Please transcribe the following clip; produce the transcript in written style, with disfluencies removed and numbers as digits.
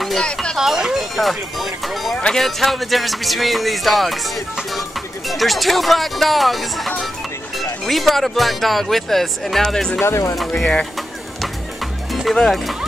Oh. I can't tell the difference between these dogs. There's two black dogs. We brought a black dog with us, and now there's another one over here. See, look.